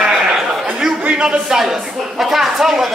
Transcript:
And you've been on a diet. I can't tell whether